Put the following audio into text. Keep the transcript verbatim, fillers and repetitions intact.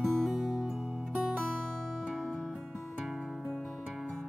(no speech)